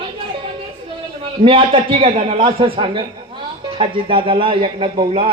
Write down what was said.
मी आता तिघा जणाला असं सांग, हाजी दादाला, एकनाथ भाऊला.